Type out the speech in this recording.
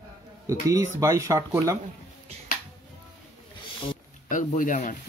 তো 30 বাই 60 করলাম। বইটা আমার।